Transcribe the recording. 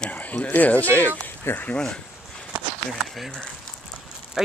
He is big. Here, you want to do me a favor?